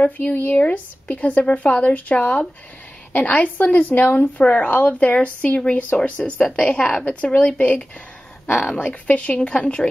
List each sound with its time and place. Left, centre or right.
0.0 s a woman's voice: left
0.7 s a woman's voice: left
8.7 s speech: left